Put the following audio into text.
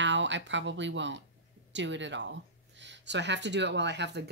Now I probably won't do it at all. So I have to do it while I have the